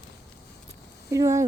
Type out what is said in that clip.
이리 와요.